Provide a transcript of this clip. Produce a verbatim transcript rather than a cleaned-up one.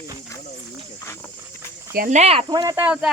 ચેન્નઈ હાથમાં નતા આવતા.